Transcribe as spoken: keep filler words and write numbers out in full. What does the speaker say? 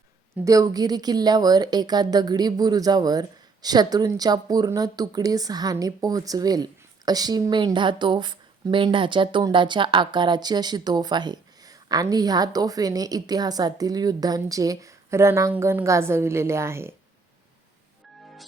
देवगिरी किल्ल्यावर एका दगडी बुरुजावर शत्रूंच्या पूर्ण तुकडीस हानी पोहोचवेल अशी मेंढा तोफ, मेंढाच्या तोंडाच्या आकाराची अशी तोफ आहे आणि ह्या तोफेने इतिहासातील युद्धांचे रणांगण गाजविलेले आहे.